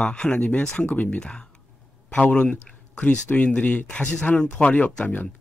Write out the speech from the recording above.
하나님의 상급입니다. 바울은 그리스도인들이 다시 사는 부활이 없다면